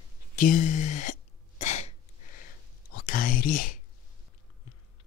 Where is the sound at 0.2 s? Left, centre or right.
Left.